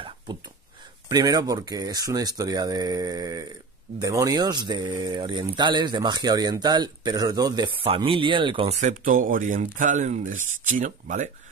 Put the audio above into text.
Punto. Primero porque es una historia de demonios, de orientales, de magia oriental, pero sobre todo de familia en el concepto oriental, es chino, ¿vale?